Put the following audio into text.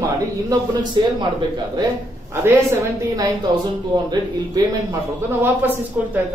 ಮಾಡಿ ಇನ್ನೊಬ್ಬನಿಗೆ ಸೇಲ್ ಮಾಡ್ಬೇಕಾದ್ರೆ ಅದೇ 79,200 ಇಲ್ಲಿ ಪೇಮೆಂಟ್ ಮಾಡಿರೋದನ್ನ ವಾಪಸ್ ಇಸ್ಕೊಳ್ತಾ ಇದ್ದಾನೆ.